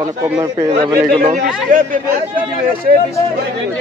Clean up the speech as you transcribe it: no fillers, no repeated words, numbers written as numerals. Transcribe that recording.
অনেক কম দামে পেয়ে যাবেন এগুলো।